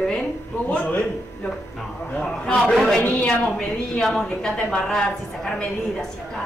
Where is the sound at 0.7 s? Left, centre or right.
Centre.